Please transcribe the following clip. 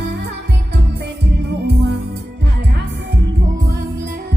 ไม่ต้องเป็นห่วง ถ้ารักพุ่มพวงแล้ว